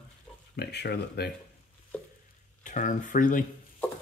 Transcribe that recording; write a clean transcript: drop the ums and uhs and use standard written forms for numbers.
Make sure that they turn freely.